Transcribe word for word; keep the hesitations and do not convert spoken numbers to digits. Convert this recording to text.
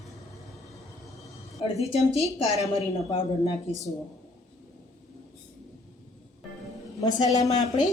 અડધી ચમચી કાળા મરીનો પાવડર નાખીશું. મસાલામાં આપણે.